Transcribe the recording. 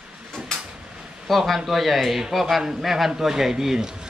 พ่อพันธุ์ตัวใหญ่ พ่อพันธุ์แม่พันธุ์ตัวใหญ่ดีนี่